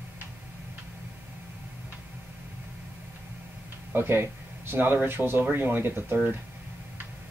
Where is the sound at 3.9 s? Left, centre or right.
Right.